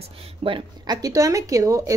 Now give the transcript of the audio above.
Bueno, aquí todavía me quedó.